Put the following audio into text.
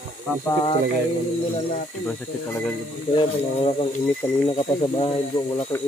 Papakainin muna natin. Sobrang sakit talaga. Kaya pala wala kang imik kanina ka pa sa bahay bro, wala kang.